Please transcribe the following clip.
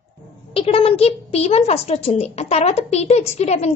ఇక్కడ మనకి P1 first వచ్చింది, ఆ తర్వాత P2 execute అయిపోయింది.